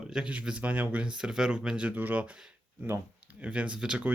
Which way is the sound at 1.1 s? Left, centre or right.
Centre.